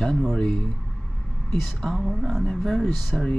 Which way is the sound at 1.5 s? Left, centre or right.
Centre.